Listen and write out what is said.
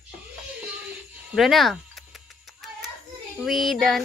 Bruno. We don't.